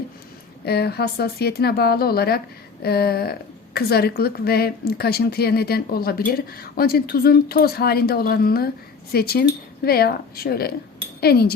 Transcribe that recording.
Hassasiyetine bağlı olarak kızarıklık ve kaşıntıya neden olabilir. Onun için tuzun toz halinde olanını seçin veya şöyle en ince.